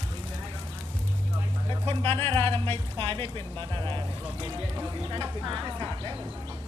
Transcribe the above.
แล้วคนบานาราทำไมควายไม่เป็นบานาราเนี่ย เป็นยุทธศาสตร์แล้ว